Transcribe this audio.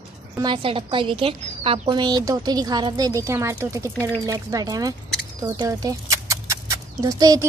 हमारे सेटअप का देखें, आपको मैं ये तोते दिखा रहा था, देखें हमारे तोते कितने रिलैक्स बैठे हुए हैं तोते होते। दोस्तों ये।